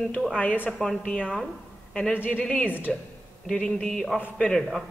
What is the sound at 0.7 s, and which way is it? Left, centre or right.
Speech, centre.